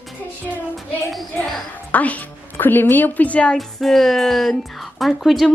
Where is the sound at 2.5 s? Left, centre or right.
Left.